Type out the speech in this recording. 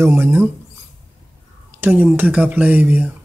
មិញហ្នឹងអញ្ចឹងខ្ញុំធ្វើការ play វា។